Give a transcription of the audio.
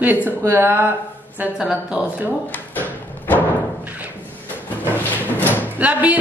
Questa qua senza lattosio. La birra.